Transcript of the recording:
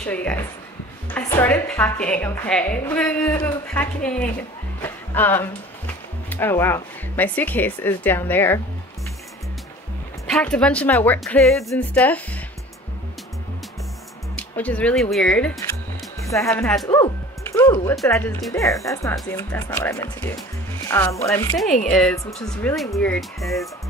Show you guys. I started packing, okay? Woo, packing. Oh wow, my suitcase is down there. Packed a bunch of my work clothes and stuff, which is really weird because I haven't had to, ooh, what did I just do there? That's not Zoom, that's not what I meant to do. What I'm saying is, which is really weird because